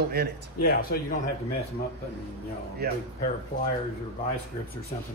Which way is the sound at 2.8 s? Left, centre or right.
Right.